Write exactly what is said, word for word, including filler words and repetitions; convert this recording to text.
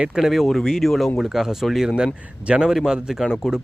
ஏற்கனவே ஒரு வீடியோவில் உங்களுக்காக சொல்லியிருந்தேன், ஜனவரி மாதத்துக்கான கொடுப்பு.